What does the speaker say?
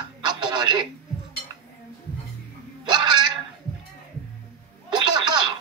M ap ba w manje. W ap fè. Ou se yon fanm.